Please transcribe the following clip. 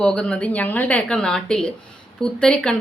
പോകുന്നത് ഞങ്ങളുടെയൊക്കെ നാട്ടിൽ പുത്തരിക്കണ്ടം.